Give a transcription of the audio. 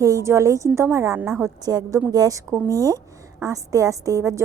সেই জলেই কিন্তু আমার রান্না হচ্ছে, একদম গ্যাস কমিয়ে আস্তে আস্তে। এবার।